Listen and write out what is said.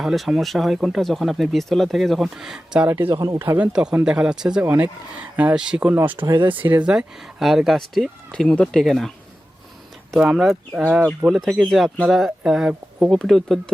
তাহলে সমস্যা হয় কোনটা, যখন আপনি বীজতলা থেকে যখন চারাটি যখন উঠাবেন তখন দেখা যাচ্ছে যে অনেক শিকড় নষ্ট হয়ে যায়, ছিঁড়ে যায়, আর গাছটি ঠিকমতো টেকে না। তো আমরা বলে থাকি যে আপনারা কোকোপিটে উৎপাদিত।